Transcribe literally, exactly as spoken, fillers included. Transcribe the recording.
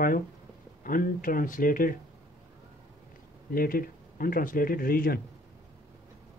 Untranslated untranslated region.